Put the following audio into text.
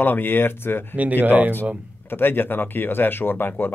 Valamiért mindig a helyén van. Tehát egyetlen, aki az első Orbán kormány.